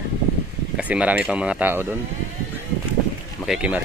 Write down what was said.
Kasi marami pang mga tao doon. Makikimar.